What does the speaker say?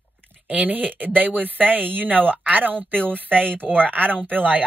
And they would say, you know, I don't feel safe, or I don't feel like